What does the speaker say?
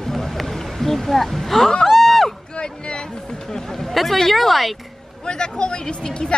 Oh my goodness. That's what you're like. What is that called when you do stinkies?